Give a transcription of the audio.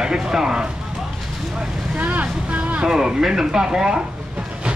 来个一道啊？好，免200块啊。